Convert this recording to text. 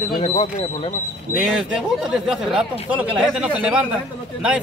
¿Desde cuándo tiene problemas? Desde hace rato, solo que la gente no se levanta. Nadie.